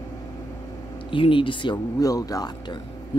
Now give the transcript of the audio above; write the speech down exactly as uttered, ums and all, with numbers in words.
You need to see a real doctor.